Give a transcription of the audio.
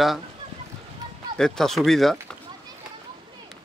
Esta subida.